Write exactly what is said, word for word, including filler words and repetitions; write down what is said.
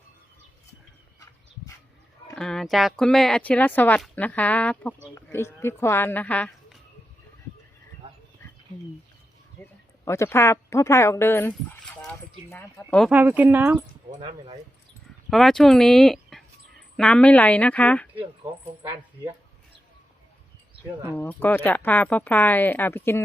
อ่าจากคุณแม่อาชิรสวัสดิ์นะคะพ่อพี่พี่ควานนะคะ อืม โอ้จะพาพ่อพลายออกเดิน พาไปกินน้ำครับ โอ้พาไปกินน้ำ โอ้น้ำไม่ไหล เพราะว่าช่วงนี้ น้ำไม่ไหลนะคะ เครื่องของโครงการเสีย เครื่อง โอ้ก็จะพาพ่อพลายอ่าไปกิน